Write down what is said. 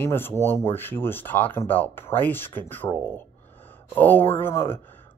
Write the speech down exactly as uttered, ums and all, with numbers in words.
Famous one where she was talking about price control. Oh, we're gonna.